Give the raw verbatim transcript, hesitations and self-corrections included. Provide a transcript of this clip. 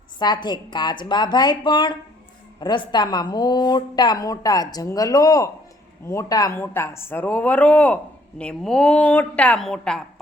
સાથે કાચબાભાઈ પણ. રસ્તામાં મોટા મોટા જંગલો, મોટા મોટા સરોવરો ને મોટા મોટા.